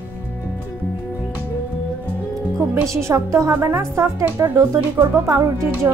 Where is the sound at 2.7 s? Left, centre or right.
Right.